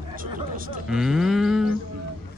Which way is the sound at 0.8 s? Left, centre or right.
Centre.